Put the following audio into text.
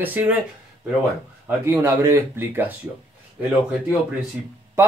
Qué sirve, pero bueno, aquí una breve explicación. El objetivo principal.